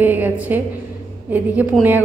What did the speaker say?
হয়ে গেছে। এদিকে 10:45।